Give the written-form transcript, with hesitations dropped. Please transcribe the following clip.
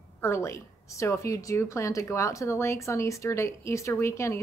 early. So if you do plan to go out to the lakes on Easter weekend,